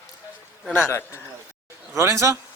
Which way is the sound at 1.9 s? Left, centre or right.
Right.